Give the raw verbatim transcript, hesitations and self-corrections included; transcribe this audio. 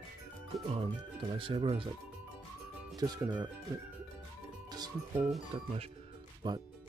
Put on the lightsaber, it's like just gonna, like, doesn't hold that much, but.